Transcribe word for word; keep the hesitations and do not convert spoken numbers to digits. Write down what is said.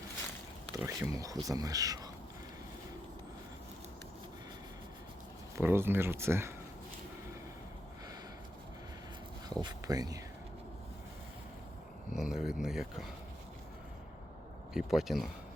Трохи моху замерзшого. По розміру це халфпені. Ну, не видно яка. І патіна.